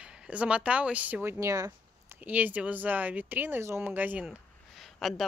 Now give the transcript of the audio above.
Замоталась сегодня, ездила за витриной, зоомагазин.